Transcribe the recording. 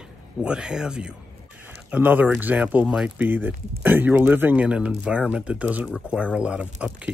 what have you. Another example might be that you're living in an environment that doesn't require a lot of upkeep.